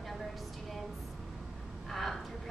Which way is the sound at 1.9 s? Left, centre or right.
Centre.